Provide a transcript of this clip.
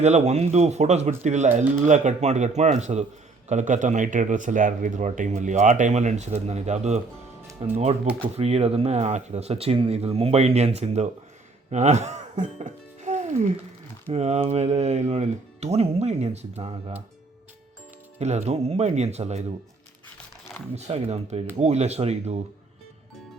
ಇದೆಲ್ಲ ಒಂದು ಫೋಟೋಸ್ ಬಿಡ್ತಿರಲಿಲ್ಲ, ಎಲ್ಲ ಕಟ್ ಮಾಡಿ ಕಟ್ ಮಾಡಿ ಅಂಟಿಸೋದು. ಕಲ್ಕತ್ತಾ ನೈಟ್ ರೈಡರ್ಸಲ್ಲಿ ಯಾರು ಇದ್ರು ಆ ಟೈಮಲ್ಲಿ ಅಂಟಿಸಿರೋದು ನಾನು. ಇದು ಯಾವುದೋ ನೋಟ್ಬುಕ್ಕು ಫ್ರೀ ಇರೋದನ್ನೇ ಹಾಕಿರೋದು. ಸಚಿನ್, ಇದು ಮುಂಬೈ ಇಂಡಿಯನ್ಸಿಂದು. ಆಮೇಲೆ ಇಲ್ಲಿ ನೋಡಿ, ಧೋನಿ ಮುಂಬೈ ಇಂಡಿಯನ್ಸ್ ಇದ್ನ ಆಗ? ಇಲ್ಲ, ಅದು ಮುಂಬೈ ಇಂಡಿಯನ್ಸ್ ಅಲ್ಲ, ಇದು ಮಿಸ್ ಆಗಿದೆ ಒಂದು ಪೇಜ್. ಓ ಇಲ್ಲ, ಸಾರಿ, ಇದು.